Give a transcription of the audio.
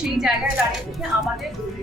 সেই জায়গায় দাঁড়িয়ে থেকে আমাদের।